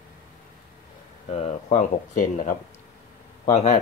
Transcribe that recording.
กว้าง6 เซนนะครับ กว้าง5